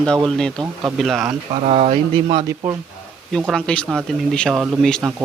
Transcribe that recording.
Dowel nito, kabilaan, para hindi ma-deform yung crankcase natin, hindi siya lumihis ng.